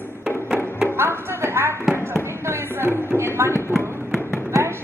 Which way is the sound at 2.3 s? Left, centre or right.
Right.